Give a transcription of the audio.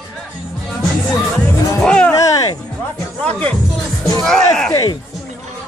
9. Rocket, rocket. 50.